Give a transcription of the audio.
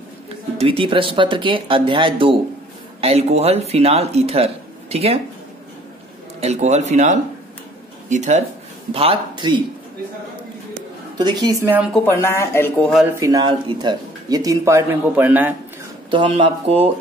द्वितीय प्रश्न पत्र के अध्याय 2 alcohol phenol ether, ठीक है, alcohol phenol ether भाग 3। तो देखिए इसमें हमको पढ़ना है alcohol phenol ether, ये तीन पार्ट में हमको पढ़ना है। तो हम आपको